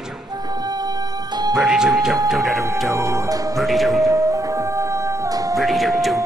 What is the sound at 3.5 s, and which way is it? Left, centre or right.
Speech, centre.